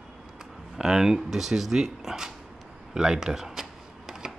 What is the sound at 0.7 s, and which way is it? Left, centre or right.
Speech, centre.